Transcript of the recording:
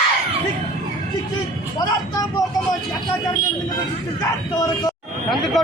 పోరాడతాం, పోరాడతాం. అక్కా శిక్షించేంత వరకు. నందికోట.